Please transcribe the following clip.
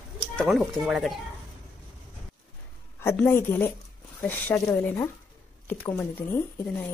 ತೊಗೊಂಡು ಹೋಗ್ತೀನಿ ಒಳಗಡೆ. 15 ಎಲೆ ಫ್ರೆಶ್ ಆಗಿರೋ ಎಲೆನ ಕಿತ್ಕೊಂಡ್ಬಂದಿದ್ದೀನಿ. ಇದನ್ನು.